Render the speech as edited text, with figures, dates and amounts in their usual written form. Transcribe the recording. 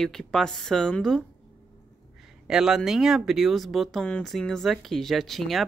Meio que passando, ela nem abriu os botãozinhos aqui, já tinha